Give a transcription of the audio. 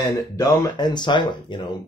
And dumb and silent, you know,